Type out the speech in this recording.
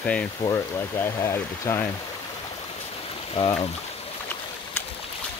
Paying for it like I had at the time.